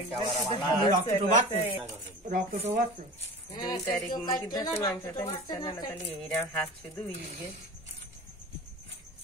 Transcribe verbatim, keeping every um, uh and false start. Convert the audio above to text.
রক্ত টোবাচ্ছে, রক্ত টোবাচ্ছে। দুই তারিখ মুখের ধাতে মাংসটা নিচ্ছে না, তাহলে এইরা হাত শুধু ইয়ে।